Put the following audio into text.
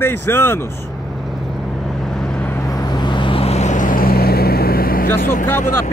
3 anos. Já sou cabo da